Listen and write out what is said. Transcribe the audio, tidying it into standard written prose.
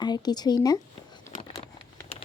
আর কিছুই না।